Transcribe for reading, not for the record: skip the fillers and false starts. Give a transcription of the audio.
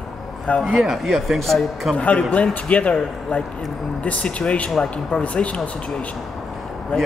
How Yeah, things come together. how to blend together, like in this situation, like improvisational situation, right?